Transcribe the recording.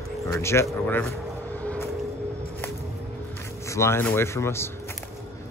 Or a jet or whatever. Flying away from us.